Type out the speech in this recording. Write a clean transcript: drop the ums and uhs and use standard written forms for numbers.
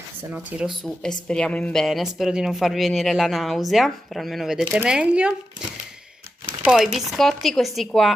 Se no tiro su e speriamo in bene. Spero di non farvi venire la nausea, però almeno vedete meglio. Poi biscotti, questi qua.